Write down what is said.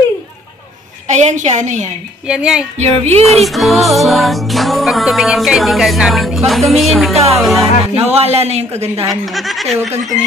Ayan siya, ano yan? Yan yan. You're beautiful. Pag tumingin ka, hindi ka namin Pag tumingin ka, wala na. Nawala na yung kagandahan mo. Kaya huwag kang tumingin.